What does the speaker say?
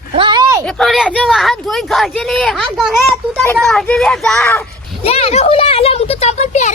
રાહે. એકલો રહેજે, વાહન ધોઈ ખાજે લે. હા, ગહે તું તો. એ ખાજે લે, જા. લે અરે હું લે, હું તો ચંપલ પહેરે.